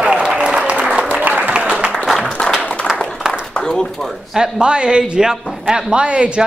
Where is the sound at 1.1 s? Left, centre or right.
Right.